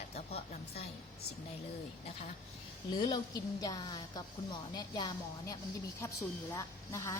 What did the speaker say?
กระเพาะลำไส้สิ่งใดเลยนะคะ หรือเรากินยากับคุณหมอเนี่ยยาหมอเนี่ยมันจะมีแคปซูลอยู่แล้วนะคะ